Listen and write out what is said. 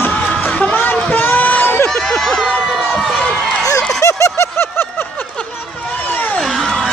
Come on, Fred!